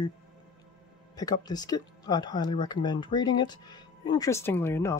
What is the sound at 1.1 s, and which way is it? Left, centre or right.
Speech, centre.